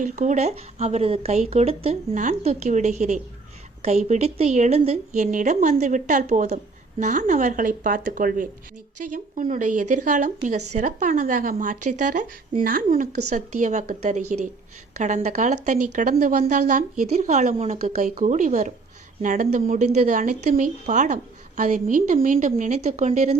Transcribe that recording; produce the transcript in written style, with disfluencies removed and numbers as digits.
கூட அவரது கை கொடுத்து நான் தூக்கி விடுகிறேன். கைப்பிடித்து எழுந்து என்னிடம் வந்து விட்டால் போதும், நான் அவர்களை பார்த்து கொள்வேன். நிச்சயம் உன்னுடைய எதிர்காலம் மிக சிறப்பானதாக மாற்றித்தர நான் உனக்கு சத்திய வாக்கு தருகிறேன். கடந்த காலத்தை நீ கடந்து வந்தால்தான் எதிர்காலம் உனக்கு கைகூடி வரும். நடந்து முடிந்தது அனைத்துமே பாடம். அதை மீண்டும் மீண்டும் நினைத்து கொண்டிருந்த.